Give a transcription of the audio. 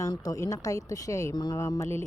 To, inakay ito siya eh, mga maliliit.